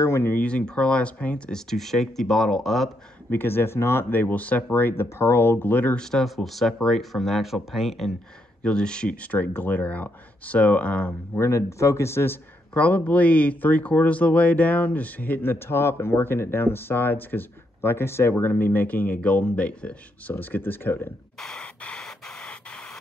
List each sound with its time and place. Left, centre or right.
0.0 s speech: left; by 2.9 s centre
3.3 s speech: left
5.9 s speech: centre
8.6 s speech: centre
11.3 s speech: left
12.7 s speech: centre
21.4 s a sound: centre